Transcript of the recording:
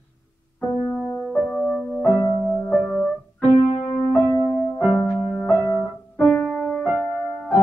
(no speech)